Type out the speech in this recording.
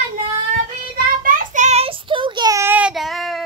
Gonna be the best days together.